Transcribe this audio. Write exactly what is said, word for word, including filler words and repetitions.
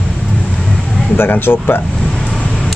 Kita akan coba.